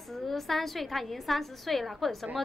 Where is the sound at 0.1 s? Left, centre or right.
Centre.